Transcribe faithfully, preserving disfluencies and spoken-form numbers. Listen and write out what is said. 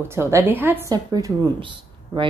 Hotel, that they had separate rooms, right?